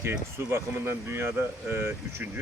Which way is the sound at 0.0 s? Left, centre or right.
Right.